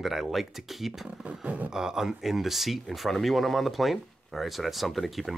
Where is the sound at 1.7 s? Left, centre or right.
Centre.